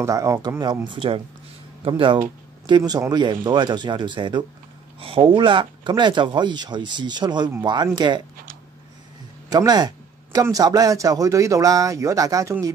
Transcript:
大哦，咁有五虎將，咁就基本上我都贏唔到啦，就算有條蛇都好啦。咁咧就可以隨時出去唔玩嘅。咁咧，今集咧就去到呢度啦。如果大家中意。